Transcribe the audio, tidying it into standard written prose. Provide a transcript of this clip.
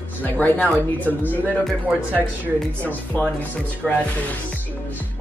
Like right now, it needs a little bit more texture. It needs some fun, needs some scratches.